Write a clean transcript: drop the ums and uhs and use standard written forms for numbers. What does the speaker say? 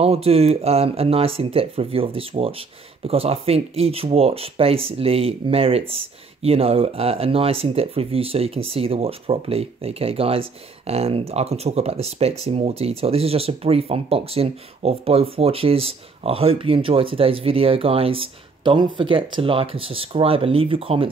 I'll do a nice in-depth review of this watch because I think each watch basically merits, you know, a nice in-depth review so you can see the watch properly, okay, guys? And I can talk about the specs in more detail. This is just a brief unboxing of both watches. I hope you enjoyed today's video, guys. Don't forget to like and subscribe and leave your comments.